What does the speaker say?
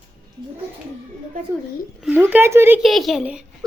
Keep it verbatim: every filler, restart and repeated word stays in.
লুকোচুরি। লুকাচুরি কে খেলে?